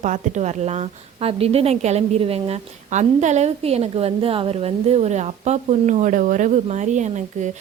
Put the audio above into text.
பார்த்துட்டு வரலாம் அப்படின்ட்டு நான் கிளம்பிடுவேங்க. அந்த அளவுக்கு எனக்கு வந்து அவர் வந்து ஒரு அப்பா பொண்ணோட உறவு மாதிரி எனக்கு.